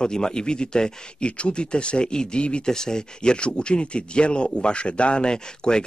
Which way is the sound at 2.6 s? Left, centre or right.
Left.